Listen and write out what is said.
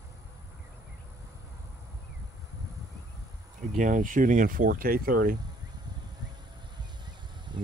Again, shooting in 4K 30.